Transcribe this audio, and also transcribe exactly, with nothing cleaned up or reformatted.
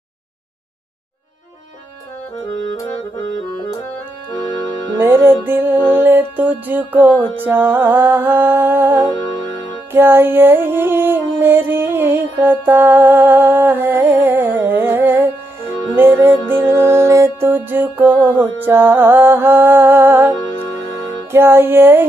मेरे दिल ने तुझको चाहा, क्या यही मेरी खता है। मेरे दिल ने तुझको चाहा, क्या यही।